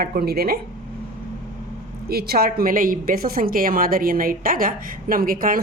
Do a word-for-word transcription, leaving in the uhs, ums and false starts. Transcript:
ಮಾಡ್ಕೊಂಡಿದ್ದೇನೆ. ಈ ಚಾರ್ಟ್ ಮೇಲೆ ಈ ಬೆಸ ಸಂಖ್ಯೆಯ ಮಾದರಿಯನ್ನು ಇಟ್ಟಾಗ ನಮಗೆ ಕಾಣ.